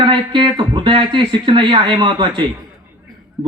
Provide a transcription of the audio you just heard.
इतकेच हृदयाचे शिक्षणही आहे महत्वाचे.